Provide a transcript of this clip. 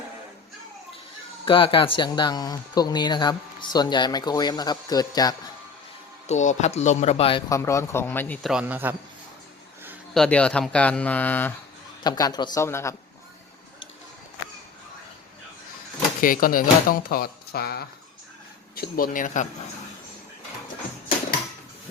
ก็อาการเสียงดังพวกนี้นะครับ ส่วนใหญ่ไมโครเวฟนะครับ เกิดจาก ตัวพัดลมระบายความร้อนของไมนิตรอนนะครับ ก็เดี๋ยวทำการมาทำการตรวจสอบนะครับ โอเคก่อนอื่นก็ต้องถอดฝา ชุดบนนี้นะครับ